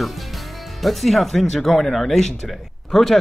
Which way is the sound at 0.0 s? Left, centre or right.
Centre.